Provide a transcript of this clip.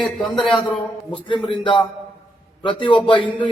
ತೊಂದರೆ ಆದರೂ ಮುಸ್ಲಿಮರಿಂದ ಪ್ರತಿಯೊಬ್ಬ ಹಿಂದೂ.